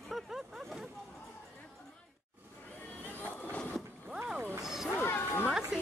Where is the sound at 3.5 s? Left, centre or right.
Centre.